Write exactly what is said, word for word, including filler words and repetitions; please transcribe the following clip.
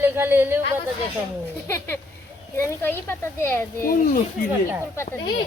খালি লেবু পাতা দেখাবো। জানি কই পাতা দিয়ে যে ফুল পাতা দিয়ে।